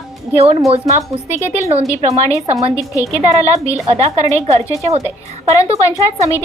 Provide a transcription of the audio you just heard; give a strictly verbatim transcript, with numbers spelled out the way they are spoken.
घेऊन मोजमाप पुस्तिकेतील नोंदीप्रमाणे संबंधित ठेकेदाराला बिल अदा करणे गरजेचे होते. परंतु पंचायत समिती.